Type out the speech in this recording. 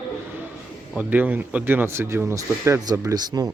11,95 за блесну.